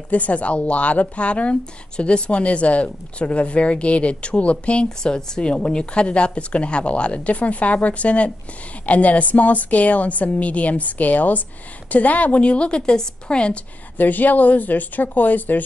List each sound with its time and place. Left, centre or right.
0.1 s a woman's voice: left
4.8 s a woman's voice: centre
13.9 s speech: left